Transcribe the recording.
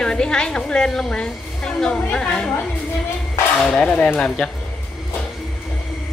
Mà đi hái không lên luôn mà, thấy ngon quá à. Rồi để đó đây anh làm cho.